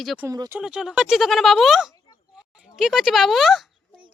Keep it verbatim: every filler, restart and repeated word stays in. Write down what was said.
এই যে কুমড়ো, চলো চলো। করছিস ওখানে বাবু? কি করছিস বাবু?